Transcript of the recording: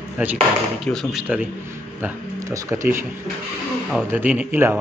دا چې کوم دی کې اوس هم شته دی، دا تاسو کتی شئ. او د دې نه علاوه.